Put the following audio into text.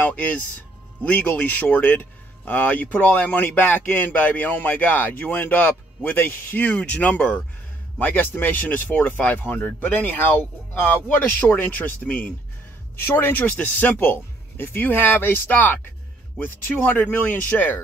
Is legally shorted. You put all that money back in, baby, and oh my God, you end up with a huge number. My guesstimation is 400 to 500. But anyhow, what does short interest mean? Short interest is simple. If you have a stock with 200 million shares,